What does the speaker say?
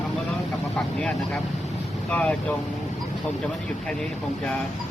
ทำแล้วกลับมาฝั่งนี้นะครับ ก็ คงจะไม่ได้หยุดแค่นี้คงจะ